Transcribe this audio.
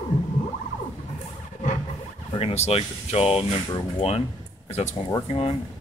We're going to select jaw number 1 because that's what we're working on.